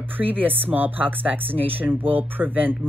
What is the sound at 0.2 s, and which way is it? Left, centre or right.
Speech, right.